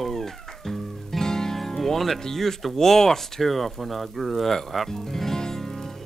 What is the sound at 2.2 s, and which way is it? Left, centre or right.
Speech, centre.